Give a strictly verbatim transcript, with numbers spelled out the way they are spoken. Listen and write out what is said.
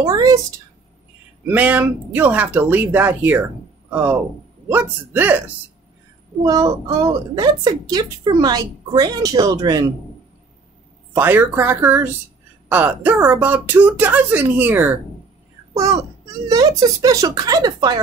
Forest? Ma'am, you'll have to leave that here. Oh, what's this? Well, oh, that's a gift for my grandchildren. Firecrackers? Uh, there are about two dozen here. Well, that's a special kind of fire.